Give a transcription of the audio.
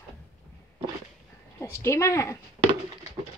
Let's do my hair.